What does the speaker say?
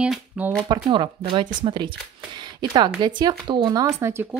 Нового партнера. Давайте смотреть. Итак, для тех, кто у нас на текущий